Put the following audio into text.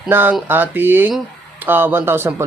ng ating 1,000.